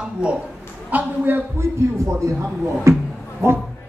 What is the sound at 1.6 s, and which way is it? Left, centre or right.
A man's voice, right.